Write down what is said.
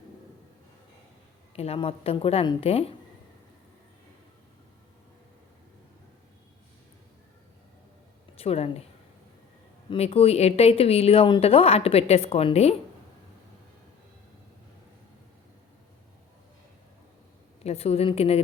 ఇలా మొత్తం కూడా అంతే. చూడండి, మీకు ఎటైతే వీలుగా ఉంటుందో అటు పెట్టేసుకోండి. ఇలా సూదిని కిందకి.